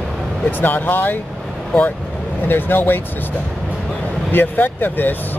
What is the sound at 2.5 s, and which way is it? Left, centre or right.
Speech, left.